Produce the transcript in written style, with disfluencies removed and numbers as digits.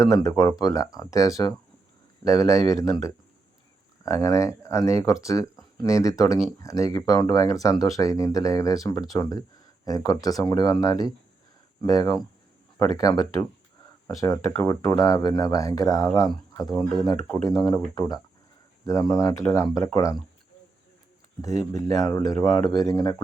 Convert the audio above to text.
വരുന്നുണ്ട്, കുഴപ്പമില്ല, അത്യാവശ്യം ലെവലായി വരുന്നുണ്ട്. അങ്ങനെ അന്നേ കുറച്ച് നീന്തി തുടങ്ങി. അന്നേക്കിപ്പോൾ അതുകൊണ്ട് ഭയങ്കര സന്തോഷമായി, നീന്തൽ ഏകദേശം പഠിച്ചതുകൊണ്ട്. കുറച്ച് ദിവസം കൂടി വന്നാൽ വേഗം പഠിക്കാൻ പറ്റും. പക്ഷേ ഒറ്റയ്ക്ക് വിട്ടുകൂടാ, പിന്നെ ഭയങ്കര ആഴമാണ്. അതുകൊണ്ട് നടുക്കൂടിയൊന്നും അങ്ങനെ വിട്ടുകൂടാ. ഇത് നമ്മുടെ നാട്ടിലൊരു അമ്പലക്കുളമാണ്. ഇത് വലിയ ആഴമുള്ള ഒരുപാട് പേരിങ്ങനെ.